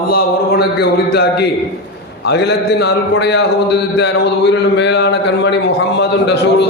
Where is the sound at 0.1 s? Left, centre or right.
Left.